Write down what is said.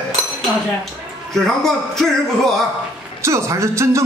好吃。血肠罐确实不错啊，这才是真正。